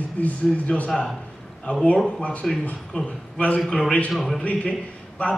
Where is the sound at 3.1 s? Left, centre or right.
Left.